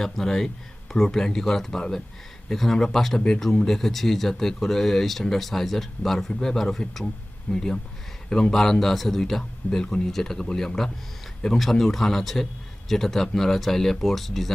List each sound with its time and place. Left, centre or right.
0.0 s a man's voice: centre